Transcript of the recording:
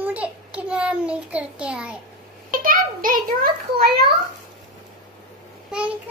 मुझे किनाम नहीं करके आए। बेटा डोर खोलो। मैंने।